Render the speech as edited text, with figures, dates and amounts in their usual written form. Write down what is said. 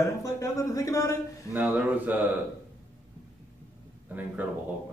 Affleck, now that I think about it. No, there was an Incredible Hulk.